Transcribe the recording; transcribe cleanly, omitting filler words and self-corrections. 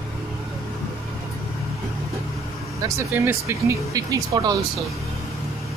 That's a famous picnic spot also.